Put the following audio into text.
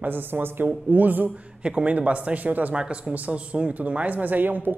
Mas essas são as que eu uso, recomendo bastante. Tem outras marcas como Samsung e tudo mais, mas aí é um pouco